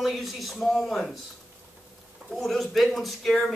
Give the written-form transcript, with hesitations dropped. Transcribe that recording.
Only use these small ones. Oh, those big ones scare me.